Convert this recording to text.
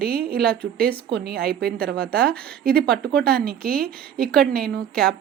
ఇలా చుట్టేసుకొని అయిపోయిన తర్వాత ఇది పట్టుకోవటానికి ఇక్కడ నేను క్యాప్.